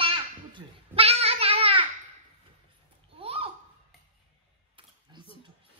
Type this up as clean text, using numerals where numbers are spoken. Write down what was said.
不吃。妈妈来了。